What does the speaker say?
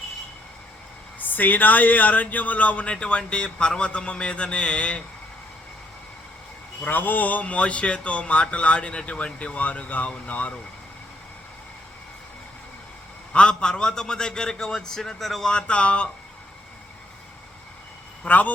సీనాయి అరణ్యములో ఉన్నటువంటి పర్వతము మీదనే ప్రభు మోషేతో మాట్లాడినటువంటి వారుగా ఉన్నారు. ఆ పర్వతము దగ్గరికి వచ్చిన తరువాత ప్రభు.